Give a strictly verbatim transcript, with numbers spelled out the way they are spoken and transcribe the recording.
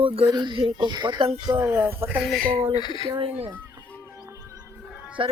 ગરીબ છે, કોક પતંગ તો પતંગ નું કોક ઓલું શું કહેવાય ને.